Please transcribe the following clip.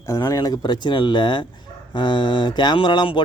அதனால் எனக்கு பிரச்சனை இல்லை. கேமராலாம்.